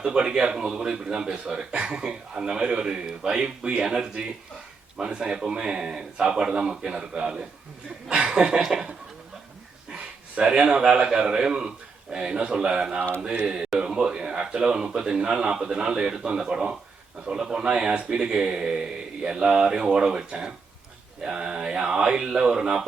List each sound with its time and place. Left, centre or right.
0.0 s a man's voice: centre